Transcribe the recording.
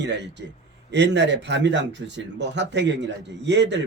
옛날에 바미당 출신 뭐 하태경이랄지 얘들.